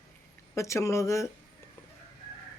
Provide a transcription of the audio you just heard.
പച്ചമുളക്.